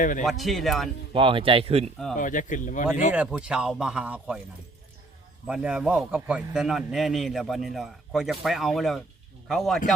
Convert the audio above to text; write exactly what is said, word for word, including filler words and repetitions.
วัดที่แล้วอัน เว่าให้ใจขึ้น เออ ก็จะขึ้นแล้ว วันนี้แหละผู้ชาวมาหาข่อยนั่นบัดนี้เว้ากับข่อยแต่นั่นแน่นี่แหละบัดนี้ละข่อยจะไปเอาแล้ว เขาว่าเจ้า